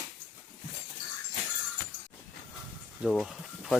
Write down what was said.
જુઓ.